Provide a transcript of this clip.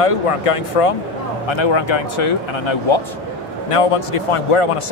Where I'm going from, I know where I'm going to, and I know what. Now I want to define where I want to